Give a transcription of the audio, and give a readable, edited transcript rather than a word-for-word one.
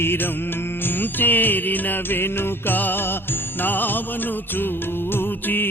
తీరం చేరిన వెనుక నావను చూచి.